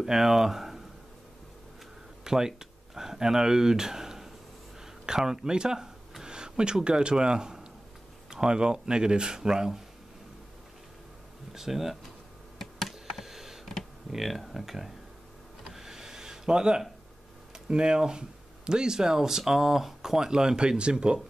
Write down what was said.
Our plate anode current meter, which will go to our HiVolt negative rail. You see that? Yeah, okay. Like that. Now, these valves are quite low impedance input.